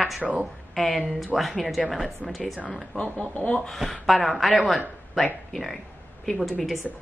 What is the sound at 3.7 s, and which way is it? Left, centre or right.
A woman's voice, centre.